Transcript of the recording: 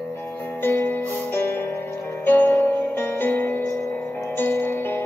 (no speech)